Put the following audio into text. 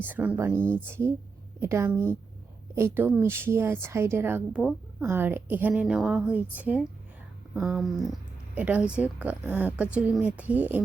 মিশ্রণ বানিয়েছি। এটা আমি এই তো মিশিয়ে সাইডে রাখবো। আর এখানে নেওয়া হয়েছে, এটা হয়েছে কচুরি মেথি। এই।